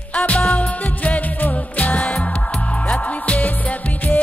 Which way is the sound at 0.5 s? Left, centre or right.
Left.